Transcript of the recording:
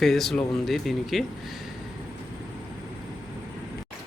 ఫేజెస్లో ఉంది దీనికి.